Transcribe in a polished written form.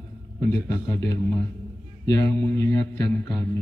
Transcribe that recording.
Pendeta Kaderma yang mengingatkan kami.